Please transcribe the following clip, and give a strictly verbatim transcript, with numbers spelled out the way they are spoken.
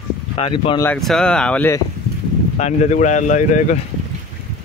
पानी पर्न लाग्छ, हावाले पानी जति उडाएर लगिरहेको।